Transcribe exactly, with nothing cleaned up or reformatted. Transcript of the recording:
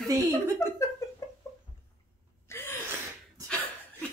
Theme.